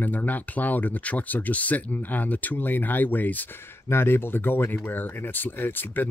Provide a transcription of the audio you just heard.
And they're not plowed, and the trucks are just sitting on the two-lane highways, not able to go anywhere. And it's been